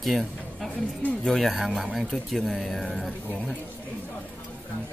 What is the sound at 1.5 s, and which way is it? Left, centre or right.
Speech, centre.